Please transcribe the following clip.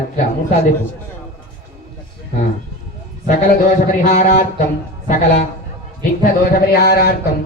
అట్లా మూడు సార్లు తిప్పు. సకల దోష పరిహారార్థం, సకల విఘ్న దోష పరిహారార్థం.